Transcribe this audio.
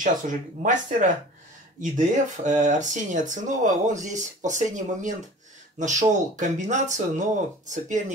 Сейчас уже мастера ИДФ Арсения Цынова. Он здесь в последний момент нашел комбинацию, но соперник